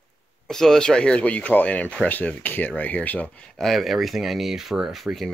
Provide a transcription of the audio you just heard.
So this right here is what you call an impressive kit right here. So I have everything I need for a freaking